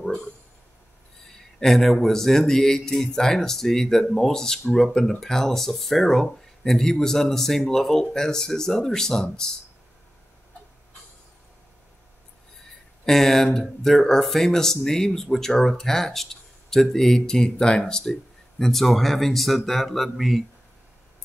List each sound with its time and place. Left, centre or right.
1.2 s a sound: centre
3.2 s speech: centre
13.0 s speech: centre